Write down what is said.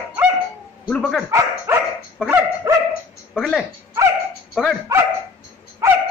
गुल्लू पकड़, पकड़ ले, पकड़ ले, पकड़।